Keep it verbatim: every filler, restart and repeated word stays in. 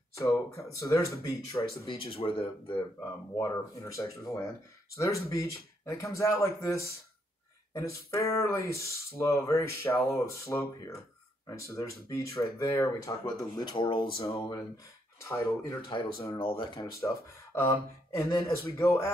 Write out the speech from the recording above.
So, so there's the beach, right? So the beach is where the, the um, water intersects with the land. So there's the beach, and it comes out like this, and it's fairly slow, very shallow of slope here, right? So there's the beach right there. We talked about the littoral zone and tidal, intertidal zone and all that kind of stuff. Um, and then as we go out,